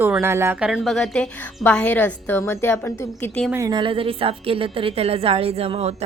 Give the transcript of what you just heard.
तोरणाला, कारण बघा ते बाहेर असतं, मग ते आपण किती महिन्याला जरी साफ केलं तरी त्याला जाळे जमा होतात.